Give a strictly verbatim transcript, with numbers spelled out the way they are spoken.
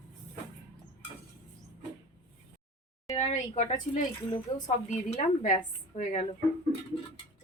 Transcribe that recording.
এবার এই কটা ছিল, এইগুলোকেও সব দিয়ে দিলাম, ব্যাস হয়ে গেল।